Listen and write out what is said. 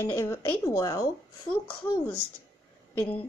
And if it ate well, full clothed, been.